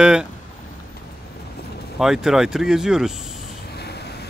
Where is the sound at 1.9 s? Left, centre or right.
Centre.